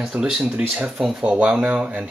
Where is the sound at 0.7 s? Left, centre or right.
Right.